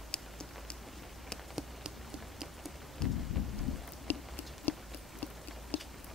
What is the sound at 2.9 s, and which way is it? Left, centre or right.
Rain, left.